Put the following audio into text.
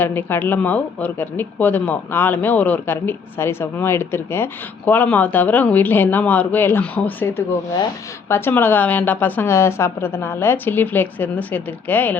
கரண்டி கடலை மாவு, ஒரு கரண்டி கோதுமை மாவு, நாலுமே ஒரு ஒரு கரண்டி சரிசமமாக எடுத்திருக்கேன். கோல மாவு தவிர உங்கள் வீட்டில் என்ன மாவு இருக்கோ எல்லா மாவும் சேர்த்துக்கோங்க. பச்சை மிளகா வேண்டாம், பசங்க சாப்பிட்றதுனால சில்லி ஃப்ளேக்ஸ் இருந்து சேர்த்துருக்கேன். இல்லை.